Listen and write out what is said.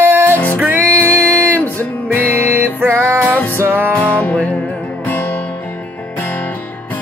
Screams at me from somewhere.